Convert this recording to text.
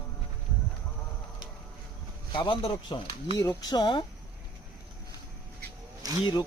కబంధ వృక్షం. ఈ వృక్షం.